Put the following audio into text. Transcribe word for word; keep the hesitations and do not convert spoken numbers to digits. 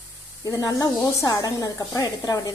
இது நல்லா ஓசை அடங்கினதுக்கப்புறம் எடுத்துட வேண்டியது.